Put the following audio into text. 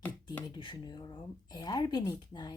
Gittiğimi düşünüyorum. Eğer beni ikna